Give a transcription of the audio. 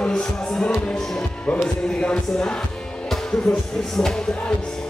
Straßen voller Menschen und wir singen die ganze Nacht. Du versprichst mir heute alles.